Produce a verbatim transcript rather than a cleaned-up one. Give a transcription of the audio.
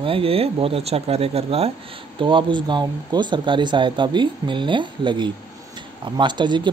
है, ये बहुत अच्छा कार्य कर रहा है। तो अब उस गांव को सरकारी सहायता भी मिलने लगी। अब मास्टर जी के।